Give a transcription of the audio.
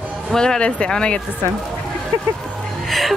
Voy a agarrar este. I'm gonna get this one.